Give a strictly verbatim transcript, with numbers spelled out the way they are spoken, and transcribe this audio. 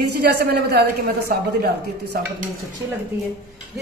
मिर्च जैसे मैंने बताया था कि मैं तो साबुत ही डालती होती हूँ, साबुत मिर्च अच्छी लगती है।